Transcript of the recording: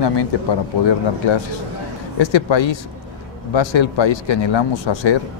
Para poder dar clases. Este país va a ser el país que anhelamos hacer.